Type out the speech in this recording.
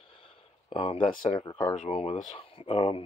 That Senneker car is going with us.